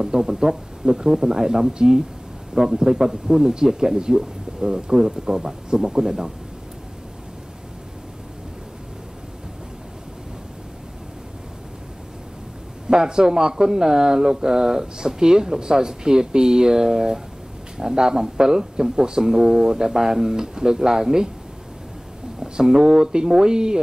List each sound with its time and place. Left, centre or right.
0.0 s speech: centre
12.8 s speech: right
22.4 s speech: centre